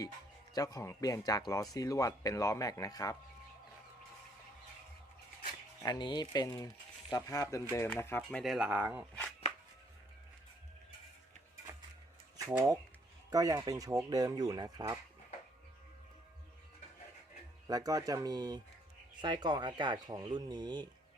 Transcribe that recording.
เจ้าของเปลี่ยนจากล้อซี่ลวดเป็นล้อแม็กนะครับ อันนี้เป็นสภาพเดิมๆนะครับ ไม่ได้ล้าง โช้คก็ยังเป็นโช้คเดิมอยู่นะครับ แล้วก็จะมีไส้กรองอากาศของรุ่นนี้